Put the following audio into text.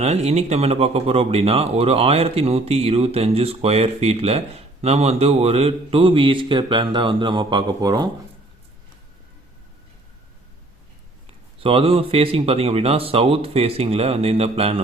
இன்றைக்கி நம்ம என்ன பார்க்க போகிறோம் அப்படின்னா, ஒரு 1125 ஸ்கொயர் ஃபீட்டில் நம்ம வந்து ஒரு 2 BHK plan தான் வந்து நம்ம பார்க்க போகிறோம். ஸோ அதுவும் ஃபேஸிங் பார்த்திங்க அப்படின்னா சவுத் ஃபேஸிங்கில் வந்து இந்த பிளான்.